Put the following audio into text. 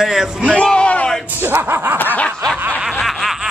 Last name. March!